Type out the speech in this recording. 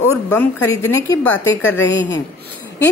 और बम खरीदने की बातें कर रहे हैं।